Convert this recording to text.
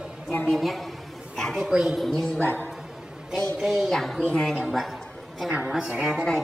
Nha anh em nhé. Cả cái quy cũng như vậy, cái dòng Q2 này cũng vậy, cái nòng nó sẽ ra tới đây.